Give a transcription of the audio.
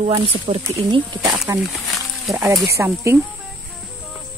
Laluan seperti ini, kita akan berada di samping.